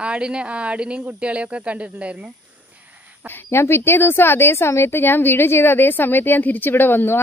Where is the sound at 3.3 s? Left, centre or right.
Left.